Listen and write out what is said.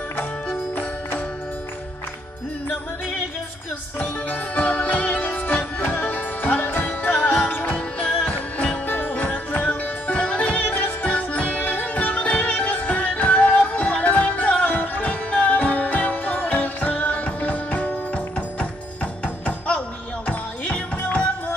Não me digas que sim, não me digas que não. Ora vem cá, morena do meu coração. Não me digas que sim, não me digas que não. Ora vem cá, morena do meu coração. Oh, e oh, ai, o meu amor.